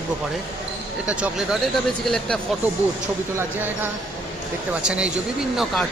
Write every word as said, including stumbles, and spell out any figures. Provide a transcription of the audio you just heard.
পড়ে। এটা chocolate world, এটা বেসিক্যালি একটা ফটো বুথ, ছবি তোলার জায়গা। দেখতে পাচ্ছেন এই যে বিভিন্ন।